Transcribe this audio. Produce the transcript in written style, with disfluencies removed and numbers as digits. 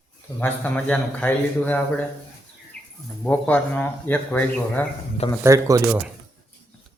તો મસ્ત મજાનું ખાઈ લીધું છે આપણે. અને બપોરનો 1 વાગ્યો છે. તમે તડકો જુઓ.